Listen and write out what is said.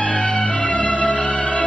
(no speech)